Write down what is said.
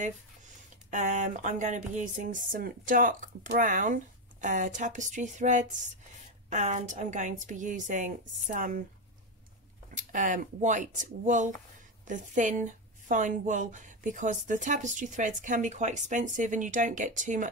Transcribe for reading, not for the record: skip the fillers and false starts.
I'm going to be using some dark brown tapestry threads, and I'm going to be using some white wool, the thin fine wool, because the tapestry threads can be quite expensive and you don't get too much.